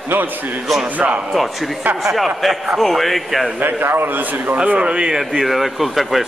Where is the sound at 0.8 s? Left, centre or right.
Right.